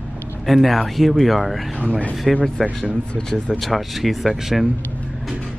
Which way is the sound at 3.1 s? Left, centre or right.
Centre.